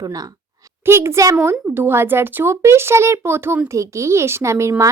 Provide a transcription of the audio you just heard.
ঠিক যেমন 2024 সালের প্রথম থেকেই এস নামের।